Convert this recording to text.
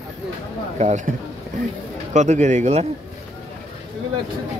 কার কত করে এগুলা?